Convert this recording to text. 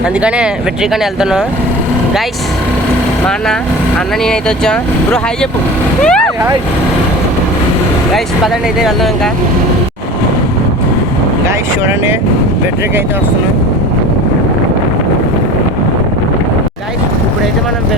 అందుకనే వెట్రికని వెళ్తున్నాం. గైస్ మా అన్న నేనైతే వచ్చాం. బ్రో హాయ్ చెప్పు. గైస్ పదండి అయితే వెళ్దాం ఇంకా. గైస్ చూడండి వెట్రిక్ అయితే వస్తున్నాం. గైస్ ఇప్పుడైతే మనం